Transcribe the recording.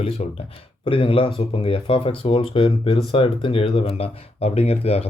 சொல்லிட்டேன். புரியுதுங்களா? ஸோ இப்போ இங்கே F of X whole ஸ்கொயர்னு பெருசாக எடுத்து இங்கே எழுத வேண்டாம் அப்படிங்கிறதுக்காக.